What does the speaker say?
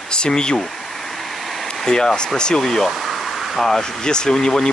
семью. Я спросил ее, а если у него не